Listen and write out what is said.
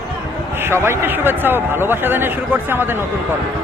সবাইকে শুভেচ্ছা ও ভালোবাসা জানিয়ে শুরু করছি আমাদের নতুন পর্ব।